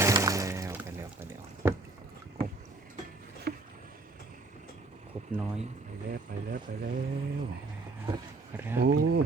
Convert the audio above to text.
แล้วไปแล้วไปแล้ว กบน้อย ไปแล้วไปแล้วไปแล้ว ครับ โอ้